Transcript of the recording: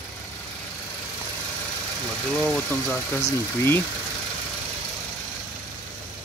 Tohle bylo, o tom zákazník ví.